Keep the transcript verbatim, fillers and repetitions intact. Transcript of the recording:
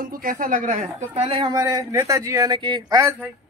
उनको कैसा लग रहा है। तो पहले हमारे नेताजी यानी कि अयाज भाई।